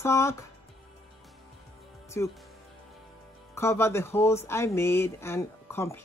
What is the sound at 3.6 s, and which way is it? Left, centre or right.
Speech, centre.